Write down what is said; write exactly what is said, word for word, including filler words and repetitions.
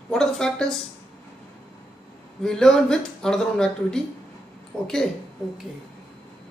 What are the factors? We learn with another one activity. Okay, okay.